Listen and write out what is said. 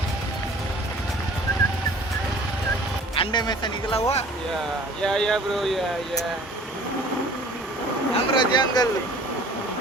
अंडे में से निकला हुआ। Yeah, bro, yeah. हमरा जंगल।